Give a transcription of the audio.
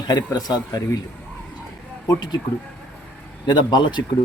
హరిప్రసాద్ హరివిల్లు. పొట్టు చిక్కుడు లేదా బల్ల చిక్కుడు.